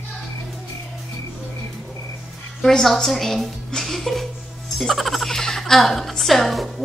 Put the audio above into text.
Results are in. So.